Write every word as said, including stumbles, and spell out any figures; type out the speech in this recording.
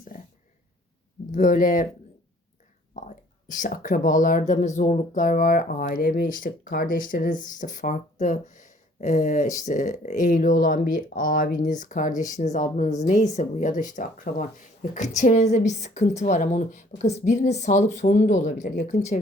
Böyle işte akrabalarda mı zorluklar var, aile mi, işte kardeşleriniz işte farklı, işte evli olan bir abiniz, kardeşiniz, ablanız neyse bu ya da işte akraba. Yakın çevrenizde bir sıkıntı var ama onu bakın birinin sağlık sorunu da olabilir. Yakın çevrenizde.